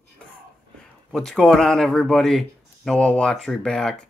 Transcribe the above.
What's going on, everybody? Noah Watry back.